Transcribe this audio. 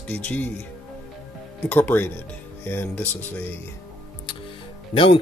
SDG Incorporated, and this is a now in